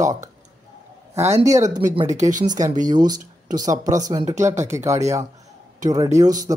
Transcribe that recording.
Shock. Antiarrhythmic medications can be used to suppress ventricular tachycardia to reduce the